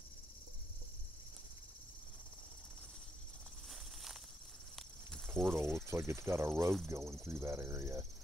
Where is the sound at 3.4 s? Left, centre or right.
Centre.